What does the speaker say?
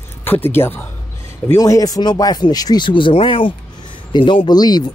Put together. If you don't hear from nobody from the streets who was around, then don't believe.